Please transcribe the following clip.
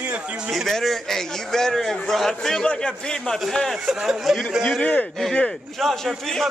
You better, hey, you better have brought. I feel like I peed my pants, man. You did. Josh, I peed my